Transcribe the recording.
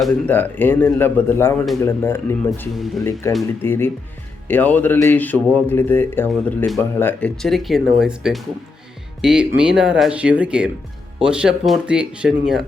ಅದರಿಂದ ಏನೆಲ್ಲ ಬದಲಾವಣೆಗಳನ್ನು ನಿಮ್ಮ ಜೀವನದಲ್ಲಿ ಕಾಣಲಿದ್ದೀರಿ, ಯಾವುದರಲ್ಲಿ ಶುಭವಾಗಲಿದೆ, ಯಾವುದರಲ್ಲಿ ಬಹಳ ಎಚ್ಚರಿಕೆಯನ್ನು ವಹಿಸಬೇಕು. ಈ ಮೀನ ರಾಶಿಯವರಿಗೆ ವರ್ಷ ಪೂರ್ತಿ ಶನಿಯ